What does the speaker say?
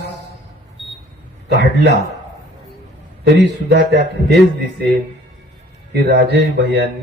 काढला तरी सुद्धा त्यात हेच दिसेल की राजेश भैयांनी.